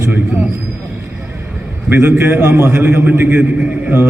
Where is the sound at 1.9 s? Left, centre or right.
Right.